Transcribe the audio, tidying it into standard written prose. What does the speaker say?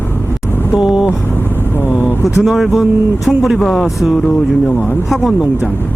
또 그 드넓은 청보리밭으로 유명한 학원농장.